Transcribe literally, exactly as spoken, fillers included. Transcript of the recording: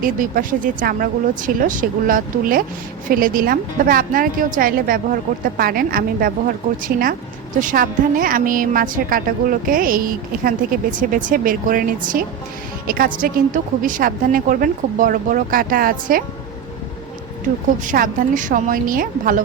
দিয়ে দুই পাশে যে চামড়াগুলো ছিল সেগুলো তুলে ফেলে দিলাম। তবে আপনারা কেউ চাইলে ব্যবহার করতে পারেন, আমি ব্যবহার করছি না। তো সাবধানে আমি মাছের কাঁটাগুলোকে এই এখান থেকে বেছে বেছে বের করে নিচ্ছি। এ কাজটা কিন্তু খুবই সাবধানে করবেন, খুব বড় বড় কাঁটা আছে, একটু খুব সাবধানে সময় নিয়ে ভালো।